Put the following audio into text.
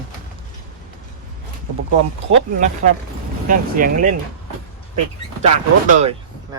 อุปกรณ์ครบนะครับ เครื่องเสียงเล่น ติดจากรถเลยนะ